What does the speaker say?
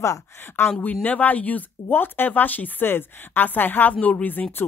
And will never use whatever she says, as I have no reason to.